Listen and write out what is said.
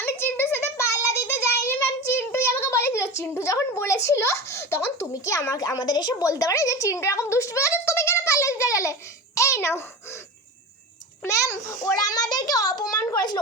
আমি চিন্টুর সাথে পাল্লা দিতে যাইনি ম্যাম, চিন্টুই আমাকে বলেছিল। চিন্টু যখন বলেছিল তখন তুমি কি আমাদের এসে বলতে পারো যে চিন্টু এরকম দুষ্টুমি করছে, তুমি কেন পাল্লা দিতে গেলে? এই নাও ম্যাম, ওরা আমাদেরকে অপমান করেছিল।